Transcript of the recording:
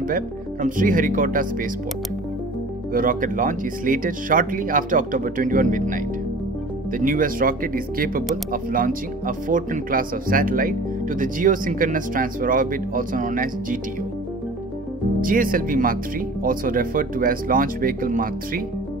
Webb from Sriharikota Spaceport. The rocket launch is slated shortly after October 21 midnight. The newest rocket is capable of launching a 4-ton class of satellite to the geosynchronous transfer orbit, also known as GTO. GSLV Mark III, also referred to as Launch Vehicle Mark III,